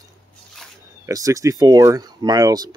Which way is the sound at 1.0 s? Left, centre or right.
Centre.